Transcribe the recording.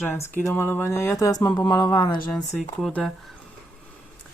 Rzęski do malowania. Ja teraz mam pomalowane rzęsy i kurde.